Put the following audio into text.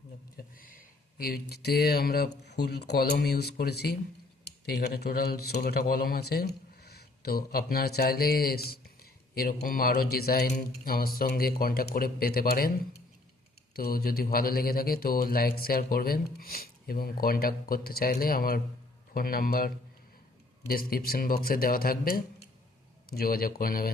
এইটিতে আমরা ফুল কলম ইউজ করেছি। তো এখানে টোটাল 16টা কলম আছে। তো আপনারা চাইলে এরকম আরও ডিজাইন আমার সঙ্গে কন্ট্যাক্ট করে পেতে পারেন। তো যদি ভালো লেগে থাকে তো লাইক শেয়ার করবেন এবং কন্ট্যাক্ট করতে চাইলে আমার phone number description বক্সে দেওয়া থাকবে, যোগাযোগ করে নেবেন।